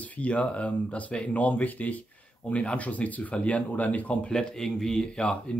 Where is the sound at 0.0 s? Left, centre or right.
Left.